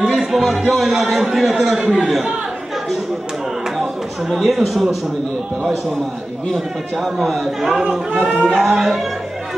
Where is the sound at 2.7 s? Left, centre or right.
Centre.